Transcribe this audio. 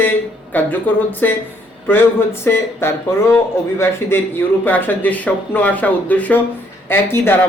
কার্যকর হচ্ছে, প্রয়োগ হচ্ছে, তারপরেও অভিবাসীদের ইউরোপে আসার যে স্বপ্ন, আসা উদ্দেশ্য একই।